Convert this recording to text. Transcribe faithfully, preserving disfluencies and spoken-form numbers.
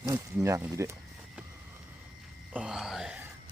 มันกินยากอยู่เด้ อ้าย